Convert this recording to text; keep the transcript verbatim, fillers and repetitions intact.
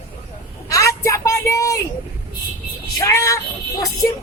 আর চাপা নেই। সারা পশ্চিম।